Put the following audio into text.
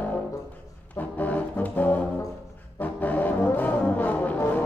(no speech)